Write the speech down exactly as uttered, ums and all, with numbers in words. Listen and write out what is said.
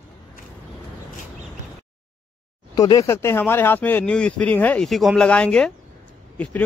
तो देख सकते हैं हमारे हाथ में न्यू स्प्रिंग है, इसी को हम लगाएंगे। स्प्रिंग।